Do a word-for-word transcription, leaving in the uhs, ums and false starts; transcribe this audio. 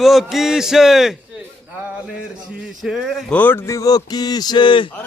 কিসে? ধানের শীষে। ভোট দিব কিসে?